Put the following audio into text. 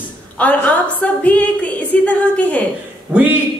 और आप सब भी एक इसी तरह के हैं। We